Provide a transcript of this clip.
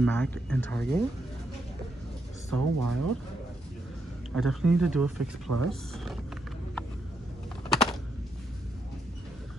MAC and Target. So wild. I definitely need to do a Fix Plus.